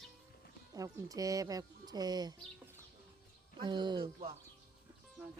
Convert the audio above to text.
ไปเอากุญแจ ไปเอากุญแจ เออ มา